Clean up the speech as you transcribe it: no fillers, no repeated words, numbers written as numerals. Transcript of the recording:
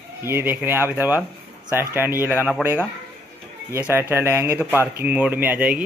ये देख रहे हैं आप, इधर बाद साइड स्टैंड ये लगाना पड़ेगा। ये साइड स्टैंड लगाएंगे तो पार्किंग मोड में आ जाएगी।